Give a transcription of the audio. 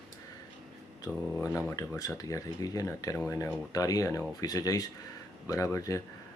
તો એના માટે વર્ષા તૈયાર થઈ ગઈ છે અને અત્યારે હું એને ઉતારી અને ઓફિસે જઈશ, બરાબર છે.